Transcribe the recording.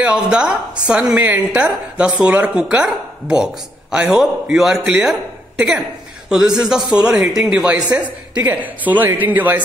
Of the sun may enter the solar cooker box. I hope you are clear. ठीक है, तो this is the solar heating devices. ठीक है, solar heating device.